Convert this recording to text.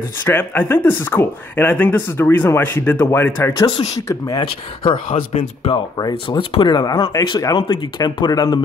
The strap, I think this is cool. And I think this is the reason why she did the white attire, just so she could match her husband's belt, right? So let's put it on. I don't think you can put it on the